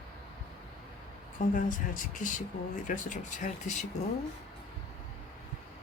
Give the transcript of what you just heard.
건강 잘 지키시고 이럴수록 잘 드시고.